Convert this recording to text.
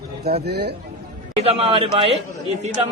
సీతమ్మవారి బాయి. ఈ సీతమ్మ.